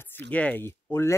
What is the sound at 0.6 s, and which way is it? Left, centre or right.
Speech, left.